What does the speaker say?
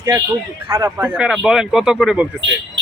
খুব খারাপ। খুব খারাপ। বলেন কত করে বলতেছে?